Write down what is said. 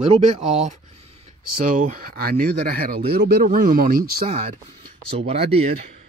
Little bit off, so I knew that I had a little bit of room on each side. So what I did